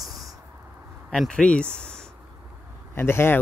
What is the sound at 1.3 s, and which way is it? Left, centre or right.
Speech, centre.